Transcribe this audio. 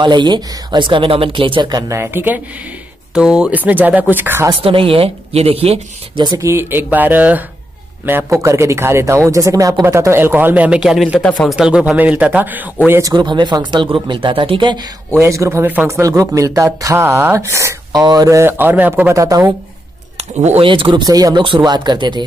है ये, और इसका हमें नॉमेनक्लेचर करना है, ठीक है। तो इसमें ज्यादा कुछ खास तो नहीं है। ये देखिए, जैसे कि एक बार मैं आपको करके दिखा देता हूं। जैसे कि मैं आपको बताता हूं, अल्कोहल में हमें क्या मिलता था, फंक्शनल ग्रुप हमें मिलता था, OH ग्रुप हमें फंक्शनल ग्रुप मिलता था, ठीक है। OH ग्रुप हमें फंक्शनल ग्रुप मिलता था। और मैं आपको बताता हूं, वो OH ग्रुप से ही हम लोग शुरुआत करते थे।